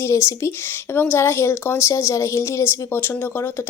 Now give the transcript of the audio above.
Recipe এবং যারা health conscious, যারা হেলদি রেসিপি পছন্দ করো, তো।